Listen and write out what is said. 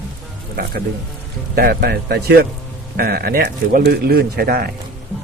เวลาเขาดึง แต่เชือกอันเนี้ยถือว่าลื่นใช้ได้